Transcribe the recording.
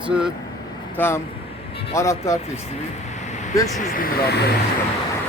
Tam anahtar teslimi 500 bin lira arkadaşlar.